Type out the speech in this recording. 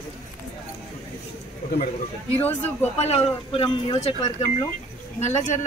ఈరోజు గోపాలపురం నియోజకవర్గంలో నల్లజర్ల